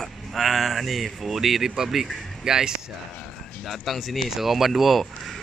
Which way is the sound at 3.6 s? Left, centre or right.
Centre.